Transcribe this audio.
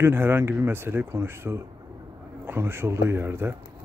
Bugün herhangi bir mesele konuşulduğu yerde.